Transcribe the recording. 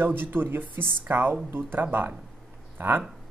Auditoria Fiscal do Trabalho, tá?